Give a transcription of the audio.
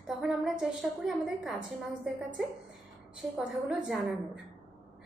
তখন আমরা চেষ্টা করি আমাদের কাছের মানুষদের কাছে সেই কথাগুলো জানানোর।